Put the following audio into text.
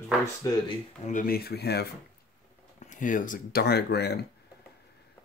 It's very sturdy. Underneath we have, here there's a diagram.